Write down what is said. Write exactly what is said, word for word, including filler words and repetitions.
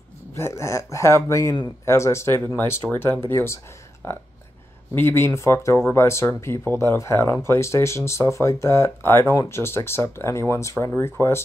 have been, as I stated in my storytime videos, uh, me being fucked over by certain people that I've had on PlayStation, stuff like that, I don't just accept anyone's friend request.